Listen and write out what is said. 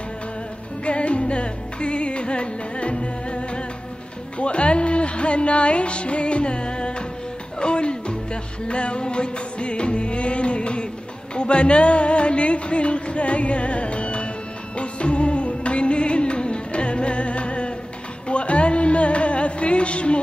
جنة فيها الهنا، وقال هنعيش هنا. قلت حلاوة سنيني وبنالي في الخيال قصور من الأمان، وقال ما فيش.